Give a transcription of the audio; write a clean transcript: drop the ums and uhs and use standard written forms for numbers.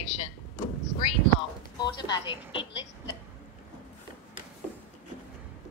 Screen lock, automatic, in list.